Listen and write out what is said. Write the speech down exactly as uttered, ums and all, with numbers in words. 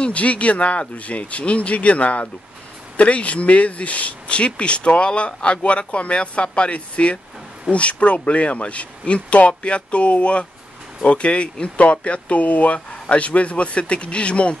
Indignado, gente, indignado. Três meses de pistola, agora começa a aparecer os problemas. Entope à toa, ok? Entope à toa. Às vezes você tem que desmontar.